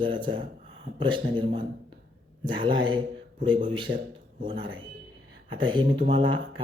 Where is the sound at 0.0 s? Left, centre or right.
Right.